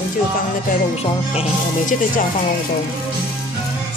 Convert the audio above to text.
就放那个肉松，嘿嘿，我每次都这样放肉松。